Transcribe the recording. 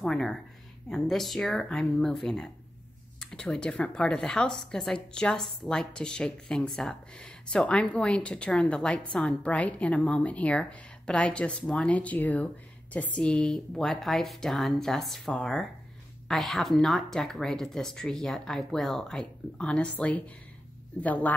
Corner. And this year I'm moving it to a different part of the house because I just like to shake things up. So I'm going to turn the lights on bright in a moment here, but I just wanted you to see what I've done thus far. I have not decorated this tree yet. I will. I honestly, the last